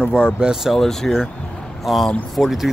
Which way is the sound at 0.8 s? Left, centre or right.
Centre.